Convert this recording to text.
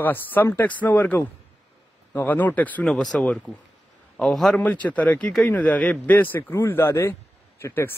هغه سم ټیکس نه ورکو، نو هغه نور ټیکسونه به څه ورکو؟ او هر ملک چې ترقي کوي، نو د هغې basic rule دا دی چې ټیکس.